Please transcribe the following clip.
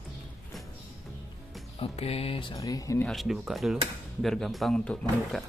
Oke, sorry, ini harus dibuka dulu biar gampang untuk membuka.